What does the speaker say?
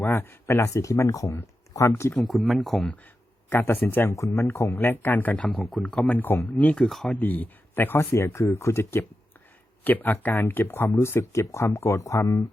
ว่าเป็นราศีที่มั่นคง ความคิดของคุณมั่นคง การตัดสินใจของคุณมั่นคง และการกระทำของคุณก็มั่นคง นี่คือข้อดี แต่ข้อเสียคือคุณจะเก็บอาการ เก็บความรู้สึก เก็บความโกรธความ